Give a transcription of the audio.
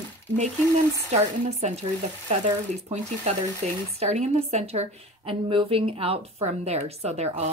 Making them start in the center, the feather, these pointy feather things, starting in the center and moving out from there. So they're all